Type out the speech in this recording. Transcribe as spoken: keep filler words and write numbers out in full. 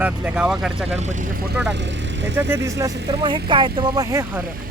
घरातल्या गावाकडच्या गणपतीचे फोटो टाकले, त्याच्यात हे दिसलं असेल तर मग हे काय? तर बाबा हे हर.